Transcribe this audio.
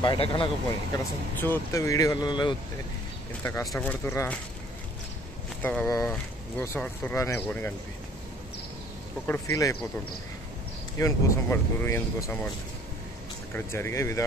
బయట కనకపోయి ఇక్కడ చూస్తే వీడియోలలో వస్తే ఇంత కష్టపడుతుర్రా, ఇంత గోసపడుతుర్రా అనే కూడా కనిపి ఒక్కొక్కడు ఫీల్ అయిపోతుంటారు. ఈవెన్ కోసం పడుతుర్రు, ఎందుకోసం పడుతుర్రు, అక్కడ జరిగే విధానం.